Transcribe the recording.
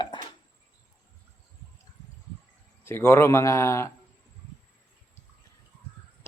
Siguro mga